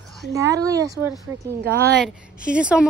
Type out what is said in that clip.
Natalie, I swear to freaking God. She just almost.